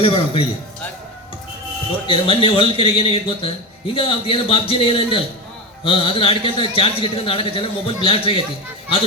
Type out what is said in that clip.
ಬರೋ ಕಡೆಗೆ. ನೋಡ್ತೇನೆ, ಮೊನ್ನೆ ಹೊಳಲ್ಕೆರೆಗೆ ಏನಾಗೈತೆ ಗೊತ್ತಾ? ಹಿಂಗ ಏನೋ ಬಾಬ್ಜಿನ ಏನೋ ಅಂದಲ್ಲ, ಅದನ್ನ ಆಡ್ಕೊಂತ ಚಾರ್ಜ್ ಇಟ್ಕೊಂಡು ಆಡಕ ಜನ ಮೊಬೈಲ್ ಬ್ಲಾಸ್ಟ್ ಆಗೈತಿ ಅದು.